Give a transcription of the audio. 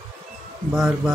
बार बार।